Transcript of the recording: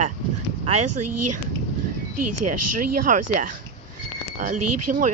S1地铁11号线，离苹果园。